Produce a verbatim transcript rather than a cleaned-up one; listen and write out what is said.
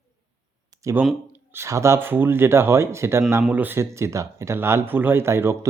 এবং সাদা ফুল যেটা হয় সেটার নাম হলো শ্বেতচিতা। এটা লাল ফুল হয়, তাই রক্ত।